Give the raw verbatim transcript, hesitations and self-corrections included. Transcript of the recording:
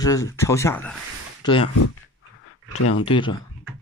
是朝下的，这样，这样对着。